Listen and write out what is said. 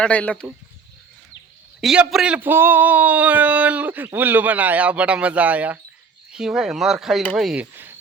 रडायला तू? अप्रैल फूल, उल्लू बनाया, बडा मजा आया. ही होय मार खाईल होय.